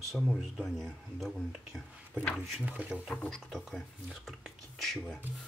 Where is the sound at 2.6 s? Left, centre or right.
Centre.